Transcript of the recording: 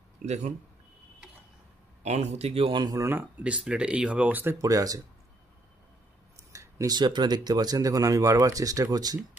দেখুন, অন হতে গিয়েও অন হলো না, ডিসপ্লেটা এইভাবে অবস্থায় পড়ে আছে, নিশ্চয়ই আপনারা দেখতে পাচ্ছেন। দেখুন, আমি বারবার চেষ্টা করছি।